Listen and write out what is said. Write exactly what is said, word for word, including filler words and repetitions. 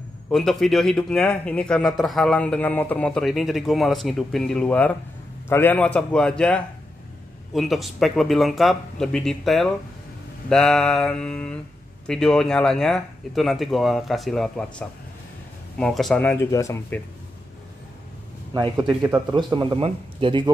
Untuk video hidupnya ini karena terhalang dengan motor-motor ini, jadi gue malas ngidupin di luar. Kalian WhatsApp gue aja untuk spek lebih lengkap, lebih detail, dan video nyalanya itu nanti gue kasih lewat WhatsApp. Mau ke sana juga sempit. Nah, ikutin kita terus teman-teman. Jadi gue